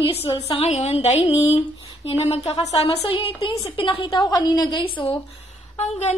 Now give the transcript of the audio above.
Usual sa ngayon, dining. Yan na magkakasama. So, ito yung pinakita ko kanina, guys, oh. Ang ganda.